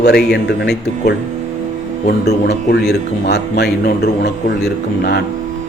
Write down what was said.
என்று நினைத்துக்கொள். ஒன்று உனக்குள் இருக்கும் ஆத்மா, இன்னொன்று உனக்குள் இருக்கும் நான்.